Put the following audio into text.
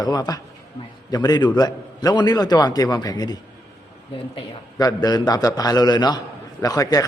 เข้ามาปะ ไม่ครับ ยังไม่ได้ดูด้วย แล้ววันนี้เราจะวางเกมวางแผนไงดี เดินเตะครับ ก็เดินตามสไตล์เราเลยเนาะแล้วค่อยแก้